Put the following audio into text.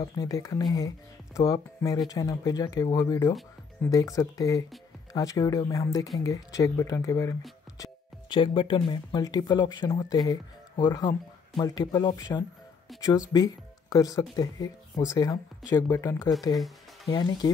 आपने देखा नहीं है तो आप मेरे चैनल पर जाके वह वीडियो देख सकते हैं। आज के वीडियो में हम देखेंगे चेक बटन के बारे में। चेक बटन में मल्टीपल ऑप्शन होते हैं और हम multiple option choose भी कर सकते हैं, उसे हम चेक बटन कहते हैं। यानी कि।